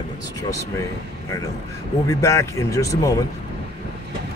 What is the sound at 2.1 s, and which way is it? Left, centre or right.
A man's voice, centre.